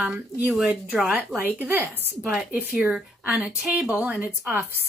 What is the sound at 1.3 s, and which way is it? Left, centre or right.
Speech, right.